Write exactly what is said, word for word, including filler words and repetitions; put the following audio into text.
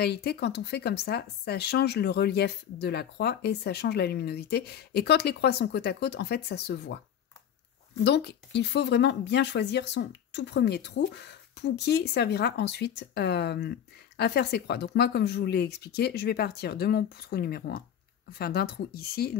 Réalité, quand on fait comme ça, ça change le relief de la croix et ça change la luminosité. Et quand les croix sont côte à côte, en fait, ça se voit. Donc, il faut vraiment bien choisir son tout premier trou pour qui servira ensuite euh, à faire ses croix. Donc moi, comme je vous l'ai expliqué, je vais partir de mon trou numéro un, enfin d'un trou ici.